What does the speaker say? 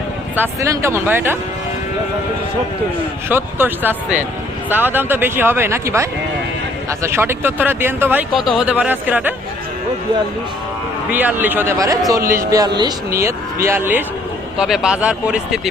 চাচ্ছিলেন কেমন ভাই এটা? 70 চাচ্ছেন। চাওয়া দাম তো বেশি হবে নাকি ভাই? আচ্ছা, সঠিক তথ্যটা দেন তো ভাই, কত হতে পারে আজকের হাটে? 42 হতে পারে, 40 42 নিয়ে 42। তবে বাজার পরিস্থিতি।